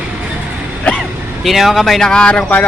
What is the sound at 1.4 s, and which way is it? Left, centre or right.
Speech, centre.